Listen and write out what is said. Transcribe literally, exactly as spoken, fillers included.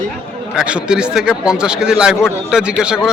একশো তিরিশ থেকে পঞ্চাশ কেজি লাইভ ওয়েটটা জিজ্ঞাসা করা।